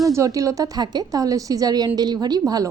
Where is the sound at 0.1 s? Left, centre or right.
Centre.